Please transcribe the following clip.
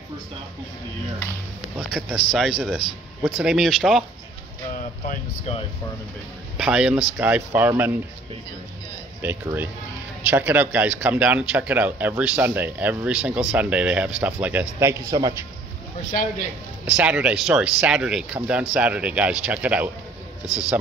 First apples of the year. Look at the size of this. What's the name of your stall? Pie in the Sky Farm and Bakery. Pie in the Sky Farm and Bakery. Bakery. Check it out, guys. Come down and check it out every Sunday. Every single Sunday they have stuff like this. Thank you so much. Or Saturday. Saturday, sorry, Saturday. Come down Saturday, guys. Check it out. This is some.